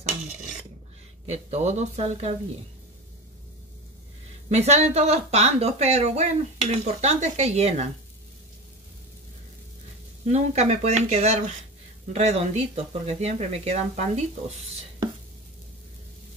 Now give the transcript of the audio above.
Santísimo. Que todo salga bien. Me salen todos pandos, pero bueno, lo importante es que llenan. Nunca me pueden quedar redonditos porque siempre me quedan panditos.